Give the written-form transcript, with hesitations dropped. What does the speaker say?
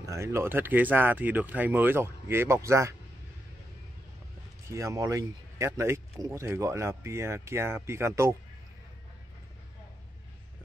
Đấy, nội thất ghế da thì được thay mới rồi, ghế bọc da. Kia Morning SLX cũng có thể gọi là Kia Picanto.